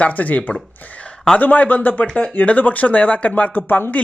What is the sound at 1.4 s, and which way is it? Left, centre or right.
Speech, left.